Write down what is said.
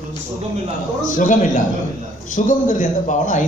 சுகம் இல்லாத. சுகம் இல்லாத. சுகம்ங்கிறது எந்த பாவம்னா?